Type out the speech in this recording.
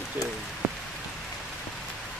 Icyo.